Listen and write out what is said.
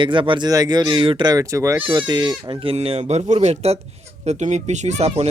एक्झापारच्या जागेवर युट्रावेटच्या गोळ्या किंवा ते आणखीन भरपूर भेटतात. तर तुम्ही पिशवी साफ होण्या.